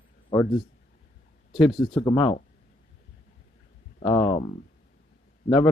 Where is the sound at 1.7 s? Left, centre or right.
Centre.